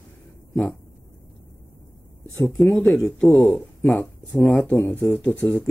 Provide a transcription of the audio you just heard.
まあ、初期モデルと、まあ、その後のずっと続く。